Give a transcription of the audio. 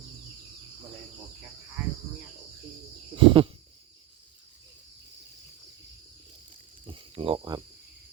แมลงปอแคบท้ายเมียโอเค เงาะครับ